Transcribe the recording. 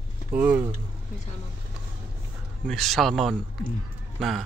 Ini salmon. Nah.